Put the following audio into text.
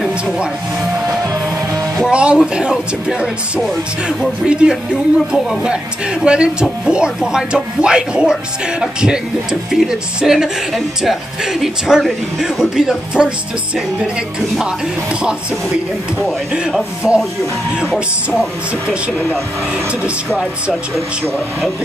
Into life. Were all of hell to bear its swords, were we the innumerable elect, led into war behind a white horse, a king that defeated sin and death, eternity would be the first to sing that it could not possibly employ a volume or song sufficient enough to describe such a joy.